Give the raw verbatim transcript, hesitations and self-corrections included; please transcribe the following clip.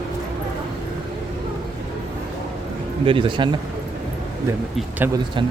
เดินอีกสักชั้นไหม เดินอีกชั้นบนสักชั้น